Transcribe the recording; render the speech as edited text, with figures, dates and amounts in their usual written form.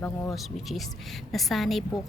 Bangos, which is nasanay po.